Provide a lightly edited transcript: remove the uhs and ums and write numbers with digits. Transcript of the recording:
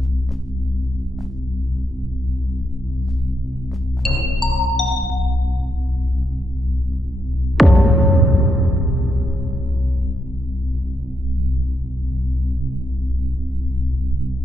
(no speech)